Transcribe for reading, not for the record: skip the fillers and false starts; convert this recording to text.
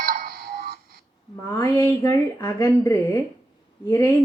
மாயைகள் அகன்று இறை.